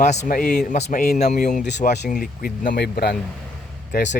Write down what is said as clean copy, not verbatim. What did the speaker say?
Mas mainam yung dishwashing liquid na may brand kaysa